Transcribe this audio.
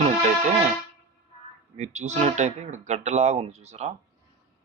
మీరు చూసినట్టయితే ఇక్కడ గడ్డలాగా ఉంది చూసారా.